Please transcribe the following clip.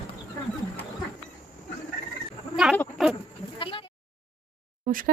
নমস্কার।